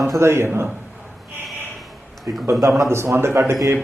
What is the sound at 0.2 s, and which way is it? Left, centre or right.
Speech, right.